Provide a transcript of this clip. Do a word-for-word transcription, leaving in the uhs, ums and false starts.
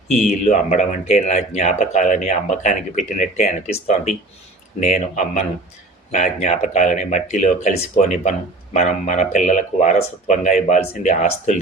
ఈ ఇల్లు అమ్మడం అంటే నా జ్ఞాపకాలని అమ్మకానికి పెట్టినట్టే అనిపిస్తోంది. నేను అమ్మను. నా జ్ఞాపకాలని మట్టిలో కలిసిపోనివ్వను. మనం మన పిల్లలకు వారసత్వంగా ఇవ్వాల్సింది ఆస్తుల్ని.